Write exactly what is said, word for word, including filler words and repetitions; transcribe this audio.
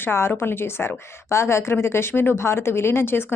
షా ఆరోపణలు చేశారు. పాక్ ఆక్రమిత కశ్మీర్ను భారత్ విలీనం చేసుకున్న.